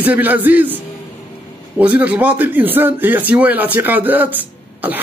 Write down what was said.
كتاب العزيز وزينة الباطل الإنسان هي احتواء الاعتقادات.